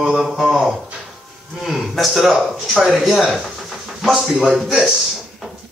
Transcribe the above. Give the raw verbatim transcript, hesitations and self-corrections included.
Level. Oh, hmm, messed it up. Let's try it again. Must be like this.